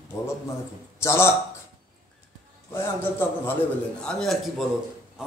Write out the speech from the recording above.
বলদ মানে খুব চালাক। কয় আঙ্কেল তো আপনি ভালোই বললেন, আমি আর কি বলদ।